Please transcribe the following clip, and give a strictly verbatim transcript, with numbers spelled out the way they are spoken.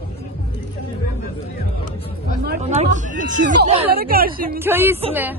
Onlar, Onlar Onlara karşıymış. Köy ismi.